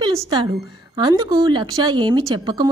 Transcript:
పిలుస్తాడు. అందుకు లక్ష ఏమి చెప్పక.